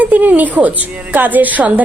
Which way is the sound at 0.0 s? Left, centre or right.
Right.